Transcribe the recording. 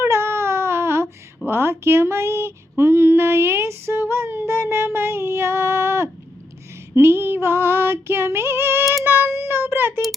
వాక్యమై ఉన్న యేసు వందనమయ్యా. నీ వాక్యమే నన్ను.